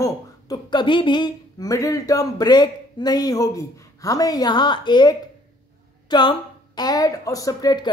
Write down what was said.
हो तो कभी भी middle term break नहीं होगी। हमें यहां एक टर्म ऐड और सब्ट्रैक्ट।